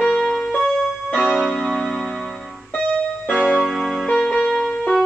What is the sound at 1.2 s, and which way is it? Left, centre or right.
Tick-tock, centre.